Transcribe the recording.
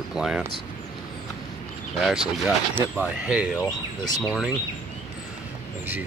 Plants. They actually got hit by hail this morning, as you